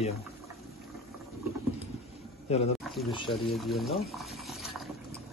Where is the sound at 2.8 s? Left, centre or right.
Centre.